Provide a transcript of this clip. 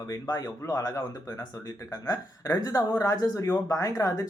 வெண்பா எவ்வளோ அழகா வந்து பார்த்தீங்கன்னா சொல்லிட்டு இருக்காங்க. ரஞ்சிதாவும் ராஜேஸ்வரியும் பயங்கர அதிர்ச்சி.